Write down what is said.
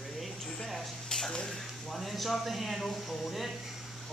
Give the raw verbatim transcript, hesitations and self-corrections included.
Ready? Too fast. Good. One inch off the handle. Hold it.